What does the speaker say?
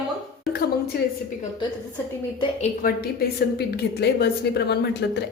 खमंगची recipe करतोय, त्याच्यासाठी मी इथे एक वाटी बेसन पीठ घेतलंय. वजनी प्रमाण म्हटलं तर.